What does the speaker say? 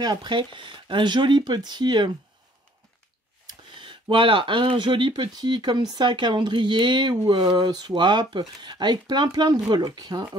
Après un joli petit, voilà, un joli petit comme ça calendrier ou swap avec plein plein de breloques. Hein.